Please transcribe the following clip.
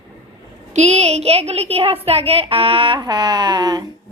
কি এগুলি কি হাসতে আগে? আহা।